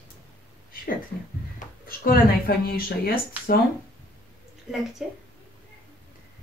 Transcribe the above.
Świetnie. W szkole najfajniejsze jest, są? Lekcje.